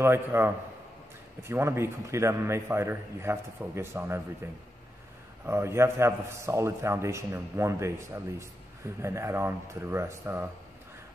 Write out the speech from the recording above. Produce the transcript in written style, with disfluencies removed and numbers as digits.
Like, if you want to be a complete MMA fighter, you have to focus on everything. You have to have a solid foundation in one base at least, and add on to the rest.